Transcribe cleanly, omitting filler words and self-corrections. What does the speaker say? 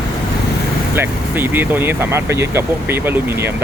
Rack 4P ตัวนี้สามารถไปยึดกับพวกปี๊บอลูมิเนียม